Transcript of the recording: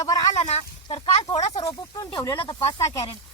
बरं आला ना, तर काल थोडंसं रोप उपटून ठेवलेलं होतं 5-6 कॅरेट.